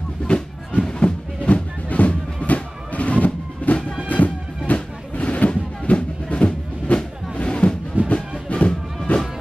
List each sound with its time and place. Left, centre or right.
0.3 s music: left